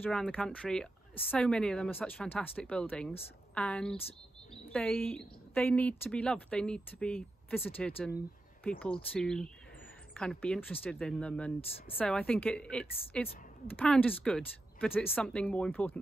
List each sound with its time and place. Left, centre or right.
0.0 s a woman's voice: centre